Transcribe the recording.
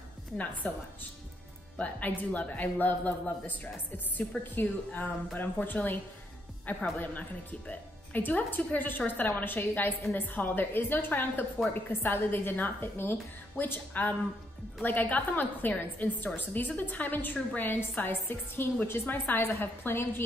Not so much, but I do love it. I love, love, love this dress. It's super cute, but unfortunately, I probably am not gonna keep it. I do have two pairs of shorts that I wanna show you guys in this haul. There is no try on clip for it because sadly they did not fit me, which like I got them on clearance in store. So these are the Time and Tru brand size 16, which is my size. I have plenty of